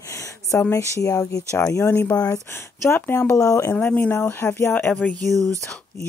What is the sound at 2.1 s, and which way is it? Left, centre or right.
Speech, left.